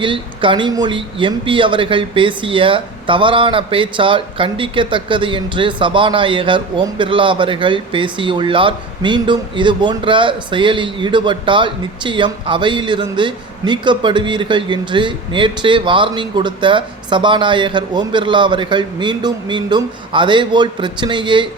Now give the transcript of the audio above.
Kanimozhi MP அவர்கள் பேசிய தவறான பேச்சால் கண்டிக்கத்தக்கது என்று சபாநாயகர் ஓம் பிர்லா அவர்கள் பேசியுள்ளார். மீண்டும் இதுபோன்ற செயலில் ஈடுபட்டால் நிச்சயம் அவையிலிருந்து நீக்கப்படுவீர்கள் என்று நேற்றே வார்னிங் கொடுத்த சபாநாயகர் ஓம் பிர்லா அவர்கள் மீண்டும் மீண்டும் அதேபோல் பிரச்சனையே.